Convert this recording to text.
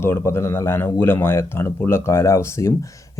അതോടൊപ്പം തന്നെ നല്ല അനുകൂലമായ തണുപ്പുള്ള കാലാവസ്ഥയും.